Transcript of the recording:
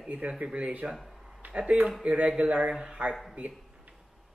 Atrial fibrillation. Ito yung irregular heartbeat.